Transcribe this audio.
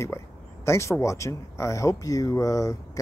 Anyway, thanks for watching. I hope you